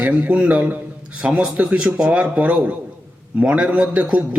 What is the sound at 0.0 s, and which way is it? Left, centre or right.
A man's voice, centre.